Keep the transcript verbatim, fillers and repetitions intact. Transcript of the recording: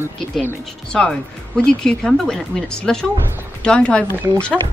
get damaged. So with your cucumber, when, it, when it's little, don't overwater.